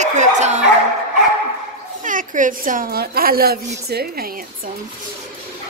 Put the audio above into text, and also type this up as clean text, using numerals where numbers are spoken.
Krypton. Hi, Krypton. I love you too, handsome.